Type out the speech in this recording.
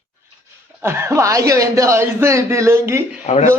ഭാഗ്യം എന്റെ പൈസ കിട്ടിയില്ലെങ്കിൽ.